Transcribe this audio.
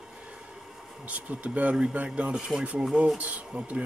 Split the battery back down to 24 volts. Hopefully